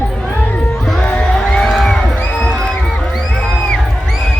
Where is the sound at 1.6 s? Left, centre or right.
Centre.